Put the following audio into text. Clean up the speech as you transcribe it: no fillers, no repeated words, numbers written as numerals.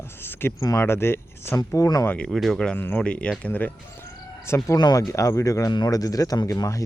Skip ಮಾಡದೆ ಸಂಪೂರ್ಣವಾಗಿ ವಿಡಿಯೋಗಳನ್ನು ನೋಡಿ. ಯಾಕೆಂದರೆ ಸಂಪೂರ್ಣವಾಗಿ ಆ ವಿಡಿಯೋಗಳನ್ನು ನೋಡದಿದ್ದರೆ ತಮಗೆ ಮಾಹಿತಿ.